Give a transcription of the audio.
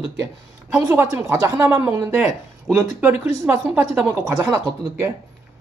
뜯을게. 평소 같으면 과자 하나만 먹는데 오늘 특별히 크리스마스 홈파티다 보니까 과자 하나 더 뜯을게.